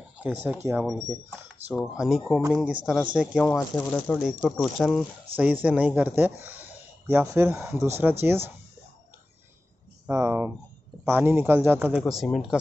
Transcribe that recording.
कैसा किया बोल के। सो हनी कोम्बिंग इस तरह से क्यों आते बोले तो एक तो टोचन सही से नहीं करते, या फिर दूसरा चीज़ पानी निकल जाता। देखो सीमेंट का।